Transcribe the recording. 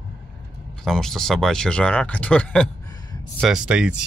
Потому что собачья жара, которая стоит.